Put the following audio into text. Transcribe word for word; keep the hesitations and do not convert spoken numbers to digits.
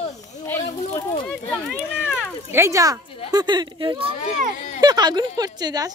এই যা, আগুন পড়ছে, যা।